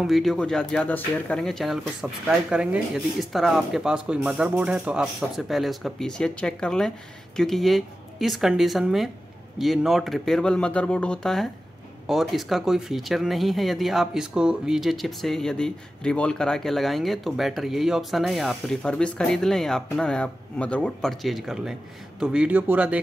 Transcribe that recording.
Video को ज़्यादा से ज़्यादा शेयर करेंगे, चैनल को सब्सक्राइब करेंगे। यदि इस तरह आपके पास कोई मदरबोर्ड है तो आप सबसे पहले उसका PCH check कर लें, क्योंकि ये इस कंडीशन में ये not repairable motherboard होता है और इसका कोई फीचर नहीं है। यदि आप इसको वीजे चिप से यदि रिवॉल्व करा के लगाएंगे तो बेटर यही ऑप्शन है, या आप रिफर्बिश खरीद लें या अपना नया मदरबोर्ड परचेज कर लें। तो वीडियो पूरा देख।